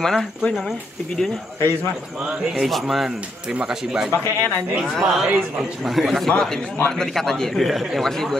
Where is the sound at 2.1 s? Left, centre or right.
Centre.